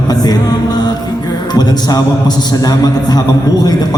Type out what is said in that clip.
Kapatid, walang sawang pasasalamat at habang buhay na.